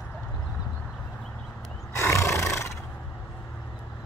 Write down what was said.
(no speech)